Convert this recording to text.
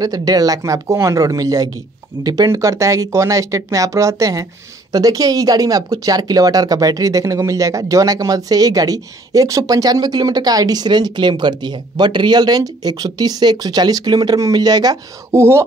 तो 1.5 लाख में आपको ऑन रोड मिल जाएगी। डिपेंड करता है कि कौन स्टेट में आप रहते हैं। तो देखिए ये गाड़ी में आपको 4 किलोवाट का बैटरी देखने को मिल जाएगा, जौना के मदद से ये गाड़ी 195 किलोमीटर का IDC range claim करती है, but real range 130 से 140 किलोमीटर में मिल जाएगा, वो।